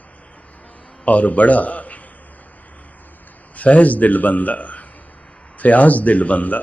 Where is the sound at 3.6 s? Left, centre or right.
Left.